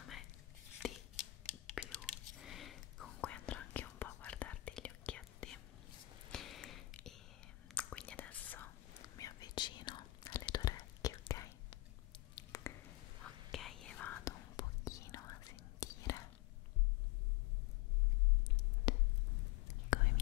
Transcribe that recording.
Me di più. Comunque andrò anche un po' a guardarti gli occhietti. E quindi adesso mi avvicino alle tue orecchie, ok? Ok, e vado un pochino a sentire come mi.